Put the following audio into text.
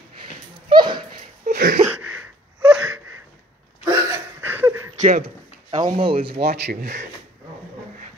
Jeb, Elmo is watching.